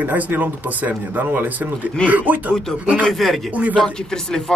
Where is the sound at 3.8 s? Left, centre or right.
Centre.